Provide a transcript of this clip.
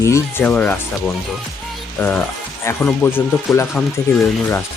মিরিক যাওয়ার রাস্তা বন্ধ। এখনও পর্যন্ত কোলাখাম থেকে বেরোনোর রাস্তা।